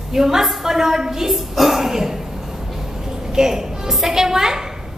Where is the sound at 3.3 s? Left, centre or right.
Centre.